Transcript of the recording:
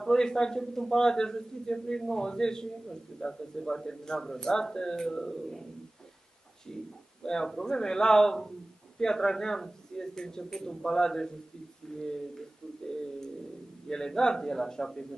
Ploiești s-a început un palat de justiție prin 90 și nu știu dacă se va termina vreodată și mai au probleme. La Piatra Neamț este început un palat de justiție destul de elegant, el așa prin